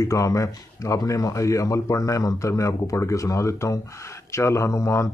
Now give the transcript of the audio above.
काम है। आपने ये अमल पढ़ना है, मंत्र मैं आपको पढ़ के सुना देता हूँ। चल हनुमान।